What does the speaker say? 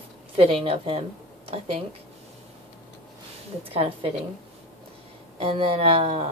Fitting of him, I think. That's kind of fitting. And then,